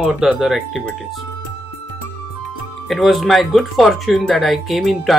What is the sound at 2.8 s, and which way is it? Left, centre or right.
Speech, centre.